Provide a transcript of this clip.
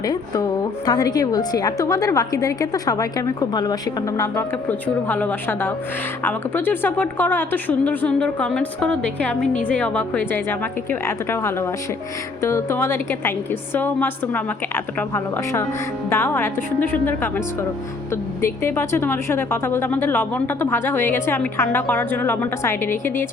তো তাদেরকেই বলছি। আর তোমাদের বাকিদেরকে তো সবাইকে আমি খুব ভালোবাসি, কারণ তোমরা আমাকে প্রচুর ভালোবাসা দাও, আমাকে প্রচুর সাপোর্ট করো, এত সুন্দর সুন্দর কমেন্টস করো, দেখে আমি নিজেই অবাক হয়ে যাই যে আমাকে কেউ এতটা ভালোবাসে। তো তোমাদেরকে thank you so much, তোমরা আমাকে এতটা ভালোবাসা দাও আর এত সুন্দর সুন্দর কমেন্টস করো। তো দেখতেই পাচ্ছ তোমাদের সাথে কথা বলতে আমাদের লবণটা তো ভাজা হয়ে গেছে, আমি ঠান্ডা করার জন্য লবণটা সাইডে রেখে দিয়েছি।